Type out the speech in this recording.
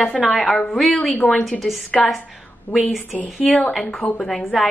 Steph and I are really going to discuss ways to heal and cope with anxiety.